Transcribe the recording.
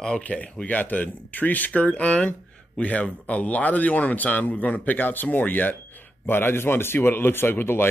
Okay, we got the tree skirt on. We have a lot of the ornaments on. We're going to pick out some more yet, but I just wanted to see what it looks like with the light.